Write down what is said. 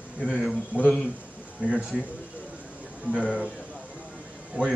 இது முதல் நிகழ்ச்சி. இந்த.